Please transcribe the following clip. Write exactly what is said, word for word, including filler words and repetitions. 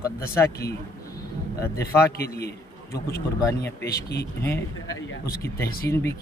मुक़द्दसा की दिफ़ा के लिए जो कुछ कुर्बानियाँ पेश की हैं उसकी तहसीन भी।